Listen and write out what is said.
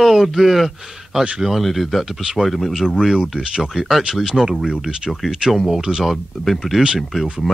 Oh, dear. Actually, I only did that to persuade him it was a real disc jockey. Actually, it's not a real disc jockey. It's John Walters. I've been producing Peel for